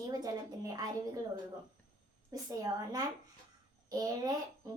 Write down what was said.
ജീവജലത്തിന്റെ അരുവികൾ ഒഴുകും. വിശുദ്ധ യോഹന്നാൻ 7.